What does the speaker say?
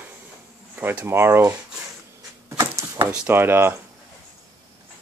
Probably tomorrow. Probably start.